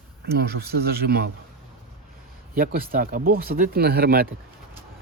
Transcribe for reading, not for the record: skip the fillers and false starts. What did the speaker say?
Ну, щоб все зажимало. Якось так. Або садити на герметик.